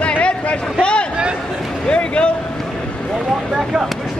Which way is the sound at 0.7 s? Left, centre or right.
Left.